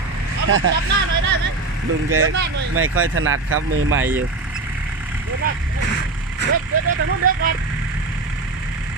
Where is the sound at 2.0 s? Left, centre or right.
Right.